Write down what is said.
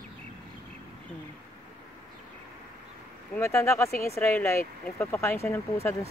Yung matanda kasing Israelite, nagpapakain siya ng pusa dun.